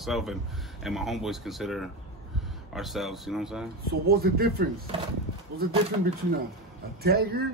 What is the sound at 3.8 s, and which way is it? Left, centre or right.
Speech, right.